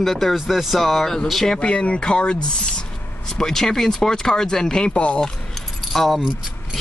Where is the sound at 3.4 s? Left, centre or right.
Centre; by 5.2 s left.